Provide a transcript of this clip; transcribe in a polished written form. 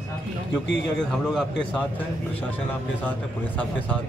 क्योंकि क्या कहते हैं, हम लोग आपके साथ हैं, प्रशासन आपके साथ है, पुलिस आपके साथ।